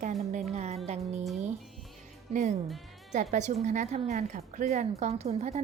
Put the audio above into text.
การดำเนินงานดังนี้ 1. จัดประชุมคณะทำงานขับเคลื่อนกองทุนพัฒ